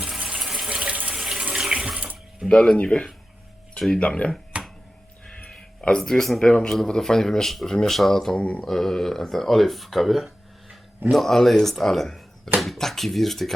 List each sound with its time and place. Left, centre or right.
0.0 s water: centre
0.7 s water tap: centre
1.7 s water: centre
2.5 s speech: centre
3.8 s speech: centre
4.0 s speech: centre
5.5 s speech: centre
8.4 s speech: centre
8.6 s speech: centre